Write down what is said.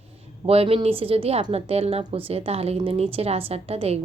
বয়ামের নিচে যদি আপনার তেল না পচে তাহলে কিন্তু নিচের আচারটা দেখবেন।